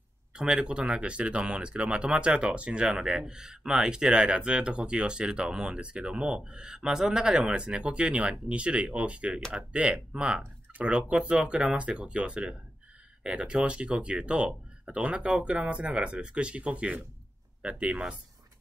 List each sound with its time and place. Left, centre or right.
0.3 s speech: centre